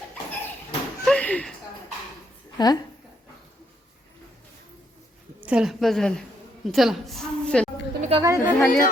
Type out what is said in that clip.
हा, चला, बस झालं, चला चल. तुम्ही का झाली.